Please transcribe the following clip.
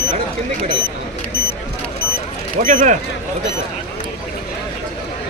Okay sir. Okay sir.